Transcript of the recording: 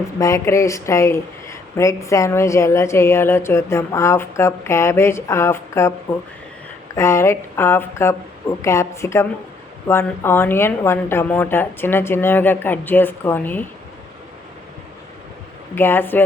Bakery style bread sandwich ఎలా చేయాలో చూద్దాం. Half cup cabbage, half cup carrot, half cup capsicum, 1 onion, 1 tomato చిన్న చిన్నవిగా కట్ చేసుకొని గ్యాస్.